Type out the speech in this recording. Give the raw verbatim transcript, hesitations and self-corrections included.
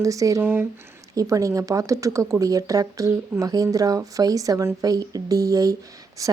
வந்து சேரும். இப்போ நீங்கள் பார்த்துட்ருக்கக்கூடிய tractor Mahindra five seven five D I.